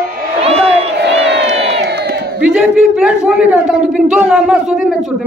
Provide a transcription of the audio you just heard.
ང་ཏང་BJP པླེཊ་ཕོམ་མི་ཀ་བཏང་འདུག་པིན། དོ་ང་མ་སོ་དེ་མེད་ཚོར་ཏེ།